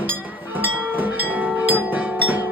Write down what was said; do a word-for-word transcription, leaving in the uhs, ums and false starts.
(no speech)